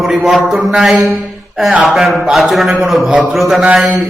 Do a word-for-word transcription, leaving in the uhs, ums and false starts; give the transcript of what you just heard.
পরিবর্তন নাই, আপনার আচরণে কোনো ভদ্রতা নাই।